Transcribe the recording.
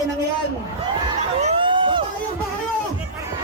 Nang yan. Papayag ba kayo?